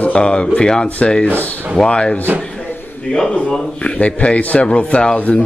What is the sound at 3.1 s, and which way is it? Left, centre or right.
Speech, left.